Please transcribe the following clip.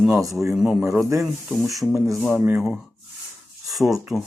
Назвою номер 1, тому що ми не знаємо його сорту.